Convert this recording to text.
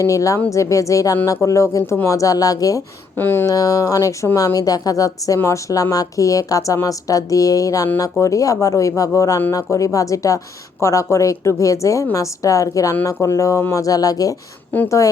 নিলাম যে ভেজেই রান্না করলেও কিন্তু মজা লাগে। অনেক সময় আমি দেখা যাচ্ছে মশলা মাখিয়ে কাঁচা মাছটা দিয়েই রান্না করি, আবার ওইভাবেও রান্না করি। ভাজিটা কড়া করে একটু ভেজে মাছটা আর কি রান্না করলেও মজা লাগে। তো।